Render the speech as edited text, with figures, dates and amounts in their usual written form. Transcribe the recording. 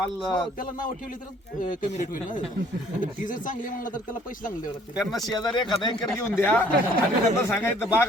हो, त्याला नाव ठेवली तर कमी रेट होईल ना त्याचा. ती जर चांगली म्हणलं तर त्याला पैसे चांगले द्यावे लागतील. त्यांना शेजारी एखादा एकर घेऊन द्या आणि त्यांना सांगायचं बाग.